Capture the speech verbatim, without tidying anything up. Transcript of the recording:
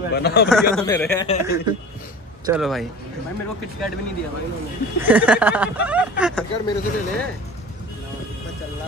बना भैया तो मेरे। चलो भाई। भाई मेरे को किटकैट भी नहीं दिया भाई उन्होंने। किटकैट मेरे से ले ले।